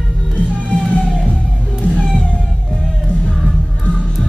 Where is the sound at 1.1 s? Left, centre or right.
Centre.